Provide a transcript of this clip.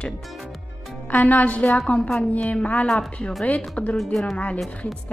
أنا je l'ai accompagné مع la purée، تقدروا ديروا مع les frites.